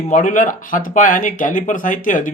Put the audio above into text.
Modular हातपाय आणि calliper साहित्य.